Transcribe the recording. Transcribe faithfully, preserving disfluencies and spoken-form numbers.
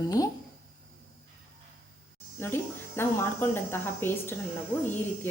ಬನ್ನಿ. ನೋಡಿ, ನಾವು ಮಾಡಿಕೊಂಡಂತಹ ಪೇಸ್ಟನ್ನು ನಾವು ಈ ರೀತಿಯ.